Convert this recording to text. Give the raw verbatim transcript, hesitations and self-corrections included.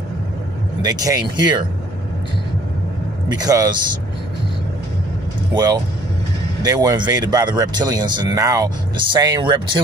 They came here because, well, they were invaded by the reptilians, and now the same reptilians.